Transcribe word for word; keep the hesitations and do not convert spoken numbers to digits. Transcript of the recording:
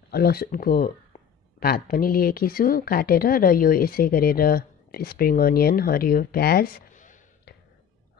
लसुनको पात पनि लिएकी छु काटेर। र यो यसै गरेर स्प्रिङ अनियन, हरियो प्याज।